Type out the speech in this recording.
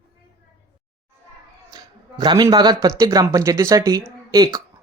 ग्रामीण भागात प्रत्येक ग्रामपंचायतीसाठी एक.